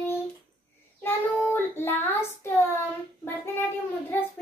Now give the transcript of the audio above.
ನಾನು ಲಾಸ್ಟ್ ಭರತನಾಟ್ಯ ಮುದ್ರಾಸ್.